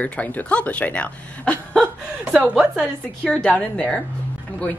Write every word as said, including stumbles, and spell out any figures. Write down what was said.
Trying to accomplish right now. So once that is secure down in there, I'm going